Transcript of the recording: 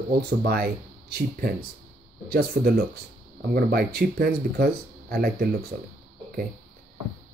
Also buy cheap pens just for the looks. I'm gonna buy cheap pens because I like the looks of it. Okay.